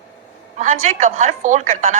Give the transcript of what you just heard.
म्हणजे cover fold करताना.